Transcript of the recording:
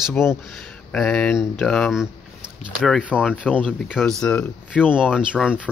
And it's a very fine filter because the fuel lines run from